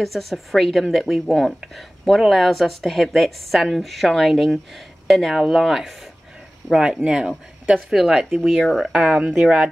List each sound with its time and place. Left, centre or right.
0.0 s speech: centre
7.9 s speech: centre
8.9 s speech: centre